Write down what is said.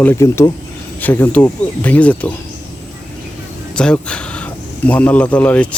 ফলে কিন্তু সে কিন্তু ভেঙে যেত। যাই হোক, মহান আল্লাহ তাআলার ইচ্ছা।